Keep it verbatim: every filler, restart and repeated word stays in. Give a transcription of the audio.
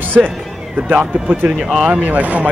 Sick. The doctor puts it in your arm and you're like, oh my.